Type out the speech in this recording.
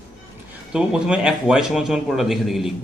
তো প্রথমে F Y সমান সমান পুরোটা দেখে দেখে লিখবো।